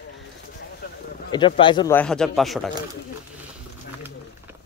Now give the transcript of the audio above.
এটার প্রাইসও 9500 টাকা।